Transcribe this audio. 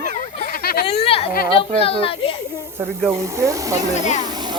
Operator సరిగ్గా ఉంటే పర్లేదు.